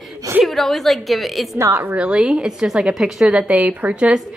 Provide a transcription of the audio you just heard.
She would always like give it, it's not really, it's just like a picture that they purchased.